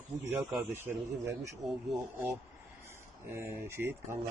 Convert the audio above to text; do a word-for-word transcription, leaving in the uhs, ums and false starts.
Bu güzel kardeşlerimizin vermiş olduğu o e, şehit kanları.